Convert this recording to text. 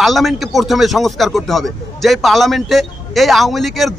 পার্লামেন্টকে প্রথমে সংস্কার করতে হবে। যেই পার্লামেন্টে এই আওয়ামী লীগের।